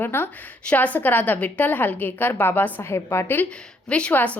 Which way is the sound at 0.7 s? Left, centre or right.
Left.